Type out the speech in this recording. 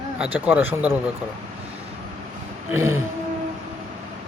আচ্ছা করো, সুন্দরভাবে করো।